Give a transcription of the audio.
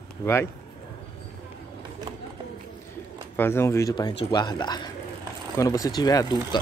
Vai? Fazer um vídeo pra gente guardar. Quando você tiver adulta.